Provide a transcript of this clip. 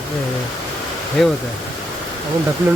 हे होतं आहे. आपण ढकलून.